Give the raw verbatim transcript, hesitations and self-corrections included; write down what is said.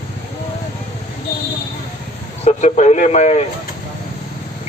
सबसे पहले मैं।